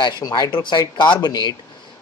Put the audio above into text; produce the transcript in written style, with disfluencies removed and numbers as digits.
Potassium hydroxide carbonate.